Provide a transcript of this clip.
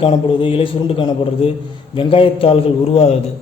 காணப்படுவது, இலை சுருண்டு காணப்படுறது, வெங்காயத்தாள்கள் உருவாகுது.